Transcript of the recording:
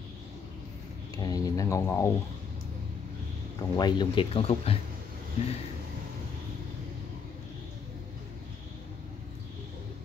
Cái này nhìn nó ngộ ngộ, còn quay luôn kịp con khúc.